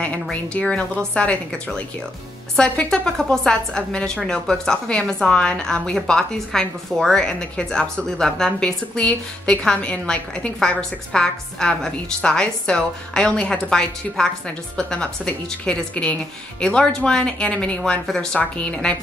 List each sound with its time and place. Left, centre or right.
0.0 s a woman's voice: left
2.5 s a woman's voice: centre